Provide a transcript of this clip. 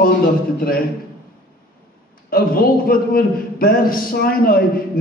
Aandag te trek. 'n Wolk wat oor Berg Sinai.